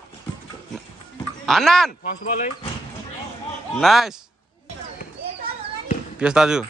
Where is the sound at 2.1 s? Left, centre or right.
Left.